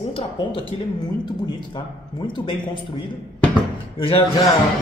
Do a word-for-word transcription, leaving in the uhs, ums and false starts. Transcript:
Contraponto aqui, ele é muito bonito, tá? Muito bem construído. Eu já, já.